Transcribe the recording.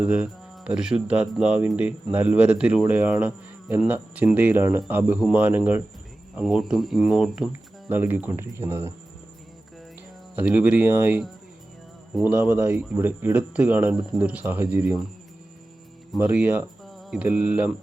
പരിശുദ്ധാത്മാവിന്റെ നൽവരത്തിലൂടെയാണ് എന്ന ചിന്തയിലാണ് ആ ബഹുമാനങ്ങൾ അങ്ങോട്ടും ഇങ്ങോട്ടും നൽകിക്കൊണ്ടിരിക്കുന്നത്. അതിലുപരിയായി മൂന്നാമതായി ഇവിടെ എടുത്തു കാണാൻ പറ്റുന്നൊരു സാഹചര്യം, മറിയ ഇതെല്ലാം